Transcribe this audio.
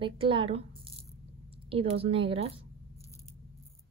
Claro y dos negras.